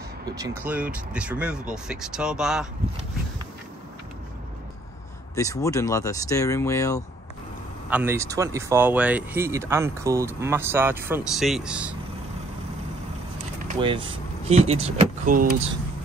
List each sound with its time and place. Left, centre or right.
0.2 s speech: centre
5.3 s speech: centre
7.9 s speech: centre
13.7 s speech: centre